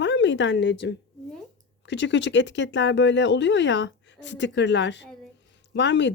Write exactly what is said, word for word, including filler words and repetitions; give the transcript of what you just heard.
Var mıydı anneciğim? Ne? Küçük küçük etiketler böyle oluyor ya. Evet. Stickerlar. Evet. Var mıydı?